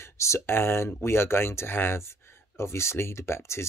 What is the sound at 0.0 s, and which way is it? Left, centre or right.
Speech, left.